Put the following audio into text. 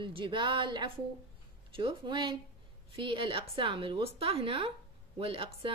الجبال عفو. شوف وين؟ في الأقسام الوسطى هنا والأقسام.